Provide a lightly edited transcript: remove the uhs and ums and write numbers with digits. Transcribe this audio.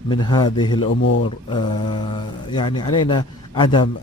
من هذه الأمور. يعني علينا عدم.